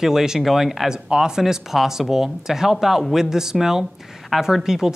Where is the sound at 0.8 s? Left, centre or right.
Centre.